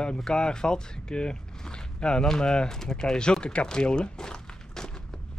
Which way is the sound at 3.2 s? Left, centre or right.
Left.